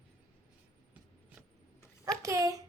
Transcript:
Okay.